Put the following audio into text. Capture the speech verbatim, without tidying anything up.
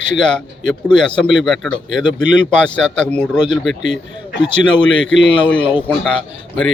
గా ఎప్పుడు అసెంబ్లీ పెట్టడు. ఏదో బిల్లులు పాస్ చేస్తాక మూడు రోజులు పెట్టి పిచ్చి నవ్వులు, ఎకిలి నవ్వులు నవ్వుకుంటా మరి.